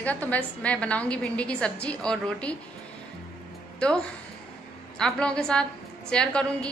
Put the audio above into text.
तो बस मैं बनाऊंगी भिंडी की सब्जी और रोटी, तो आप लोगों के साथ शेयर करूंगी।